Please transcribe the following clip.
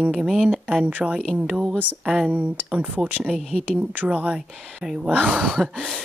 Him in and dry indoors, and unfortunately he didn't dry very well.